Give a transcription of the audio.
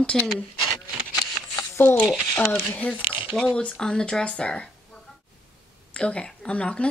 Mountain full of his clothes on the dresser. Okay, I'm not gonna